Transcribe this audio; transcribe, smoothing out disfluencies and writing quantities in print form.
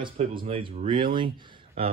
Most people's needs really.